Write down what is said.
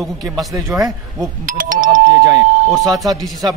लोगों के मसले जो हैं वो हल किए जाएं। और साथ साथ डीसी साहब।